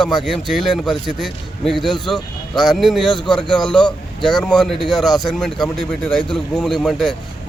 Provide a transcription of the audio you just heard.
మాకేం చేయలేని పరిస్థితి. మీకు తెలుసు, అన్ని నియోజకవర్గాల్లో జగన్మోహన్ రెడ్డి గారు అసైన్మెంట్ కమిటీ పెట్టి రైతులకు భూములు ఇమ్మంటే.